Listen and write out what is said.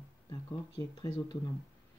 d'accord, qui est très autonome.